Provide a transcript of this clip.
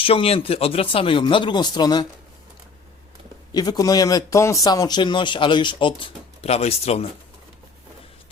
Ściągnięty, odwracamy ją na drugą stronę i wykonujemy tą samą czynność, ale już od prawej strony.